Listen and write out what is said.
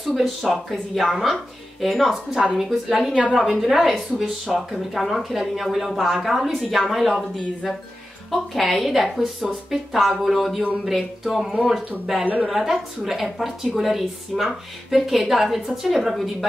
Super Shock si chiama. No, scusatemi, la linea proprio in generale è Super Shock, perché hanno anche la linea quella opaca. Lui si chiama I Love This. Ok, ed è questo spettacolo di ombretto molto bello. Allora, la texture è particolarissima perché dà la sensazione proprio di